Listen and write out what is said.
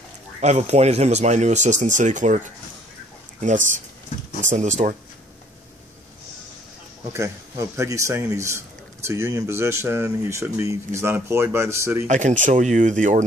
I've appointed him as my new assistant city clerk, and that's the end of the story. Okay. Well, Peggy's saying it's a union position. He shouldn't be. He's not employed by the city. I can show you the ordinance.